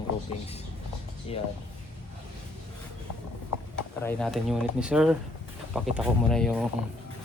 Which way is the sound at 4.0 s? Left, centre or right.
Centre.